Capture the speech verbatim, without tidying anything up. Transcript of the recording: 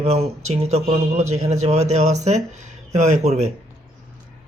এবং চিহ্নিতকরণগুলো যেখানে যেভাবে দেওয়া আছে এভাবে করবে।